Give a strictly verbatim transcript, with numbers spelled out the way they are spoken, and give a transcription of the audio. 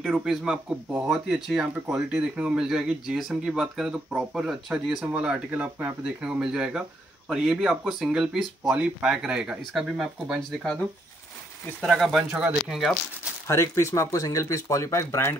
Rupees में आपको बहुत ही अच्छी यहाँ पे क्वालिटी देखने को मिल जाएगी। G S M की बात करें तो प्रॉपर अच्छा G S M वाला आर्टिकल आपको यहाँ पे देखने को मिल जाएगा। और ये भी आपको single piece poly pack रहेगा। इसका भी मैं आपको बंच दिखा दूँ, इस तरह का बंच होगा, देखेंगे आप हर एक पीस में आपको single piece poly pack brand।